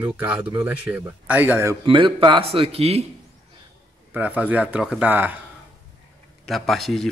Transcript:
Meu carro, do meu Lecheba. Aí, galera, o primeiro passo aqui para fazer a troca da parte de